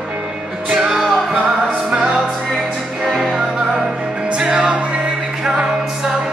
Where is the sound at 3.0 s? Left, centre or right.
Centre.